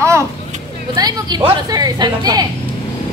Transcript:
Oh. Butay mo intro, sir. Sante.